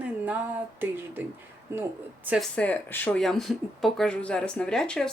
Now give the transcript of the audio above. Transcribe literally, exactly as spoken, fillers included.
На тиждень. Ну, це все, що я покажу зараз, навряд чи я.